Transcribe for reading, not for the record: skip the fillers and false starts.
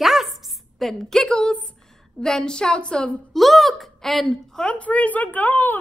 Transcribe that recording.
Gasps, then giggles, then shouts of "Look!" and "Humphrey's a ghost!"